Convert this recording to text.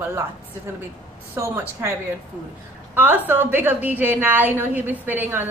A lot. There's gonna be so much Caribbean food. Also, big up DJ Nile. You know, he'll be spinning on